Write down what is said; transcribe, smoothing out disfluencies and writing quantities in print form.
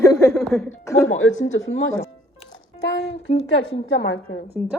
먹어봐. 이거 진짜 존맛이야. 짠! 진짜 진짜 맛있어요. 진짜?